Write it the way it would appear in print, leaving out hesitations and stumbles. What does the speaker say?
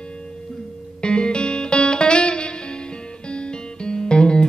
(no speech)